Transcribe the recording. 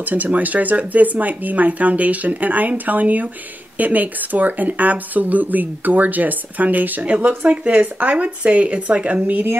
Tinted Moisturizer. This might be my foundation, and I am telling you, it makes for an absolutely gorgeous foundation. It looks like this. I would say it's like a medium.